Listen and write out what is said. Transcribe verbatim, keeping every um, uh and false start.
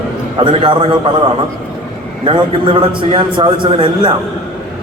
അതിന് കാരണങ്ങൾ പലതാണ്. ഞങ്ങൾക്ക് ഇന്നിവിടെ ചെയ്യാൻ സാധിച്ചതിനെല്ലാം.